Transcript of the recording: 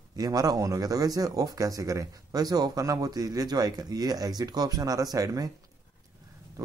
ये हमारा ऑन हो गया। तो इसे ऑफ कैसे करें? तो इसे ऑफ करना बहुत ईजी है। जो आइकन ये एग्जिट का ऑप्शन आ रहा है साइड में, तो।